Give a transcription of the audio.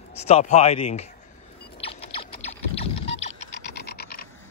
Stop hiding.